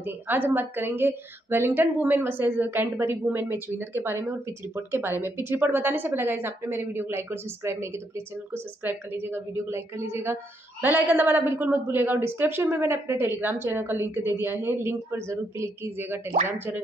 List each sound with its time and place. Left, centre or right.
0.0 s a woman's voice: right